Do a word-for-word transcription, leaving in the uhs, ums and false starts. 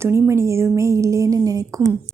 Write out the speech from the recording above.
துணிமணி எதுவுமே இல்லைன்னு நினைக்கும்.